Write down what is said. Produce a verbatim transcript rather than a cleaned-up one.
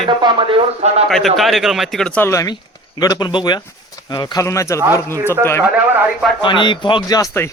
काय तर कार्यक्रम आहे, तिकडे चाललोय आम्ही. गड पण बघूया. अं, खालून नाही चालत, वरून चालतोय आम्ही आणि फॉग जास्त आहे.